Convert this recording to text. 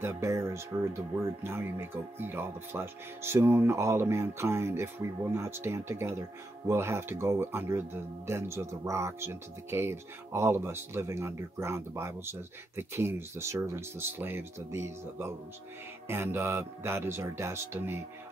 The bear has heard the word. Now you may go eat all the flesh. Soon all of mankind, if we will not stand together, will have to go under the dens of the rocks, into the caves. All of us living underground. The Bible says the kings, the servants, the slaves, the these, the those. And that is our destiny.